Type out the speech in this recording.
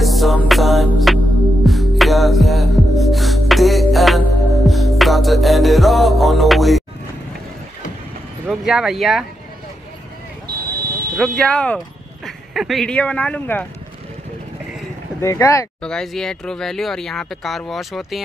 Sometimes, yeah, the end, about to end it all on the week. रुक जा भैया, रुक जाओ, वीडियो बना लूंगा। देखा है? तो गाइस ये है ट्रू वैल्यू और यहाँ पे कार वॉश होती है।